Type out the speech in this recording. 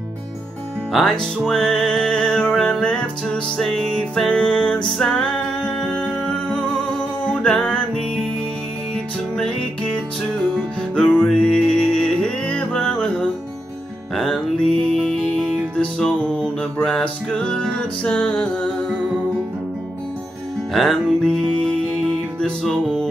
I swear I left her safe and sound. I need to make it to the river and leave this old Nebraska town, and leave this old